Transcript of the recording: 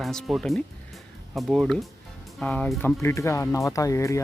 Transport అని ఆ board. అది కంప్లీట్గా నవత ఏరియా.